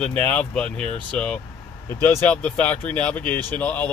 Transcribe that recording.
The nav button here, so it does have the factory navigation, although.